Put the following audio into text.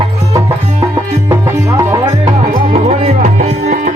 વાહ ભવાની વાહ, વાહ ભવાની વાહ.